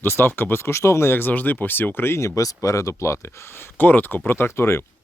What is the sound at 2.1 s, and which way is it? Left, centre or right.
Speech, left.